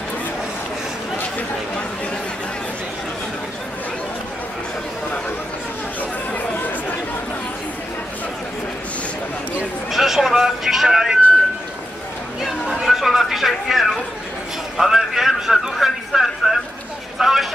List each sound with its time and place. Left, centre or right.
5.9 s chatter: left
9.8 s vehicle: centre
12.4 s chatter: centre
14.8 s a sound: centre
17.2 s vehicle: centre